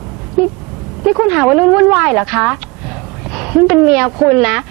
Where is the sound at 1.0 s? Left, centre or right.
Right.